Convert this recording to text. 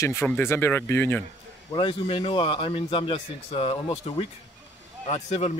From the Zambia Rugby Union. Well, as you may know, I'm in Zambia since almost a week. I had several